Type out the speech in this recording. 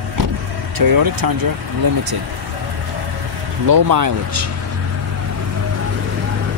Toyota Tundra Limited. Low mileage.